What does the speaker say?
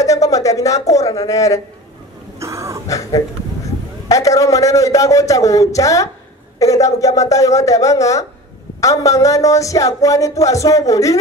Nkomotebi nakorana nere. Ekero Omonene oito agocha gocha, egetabu kia Matayo goteba ng'a amang'ana onsi akwanetwe ase oboriri.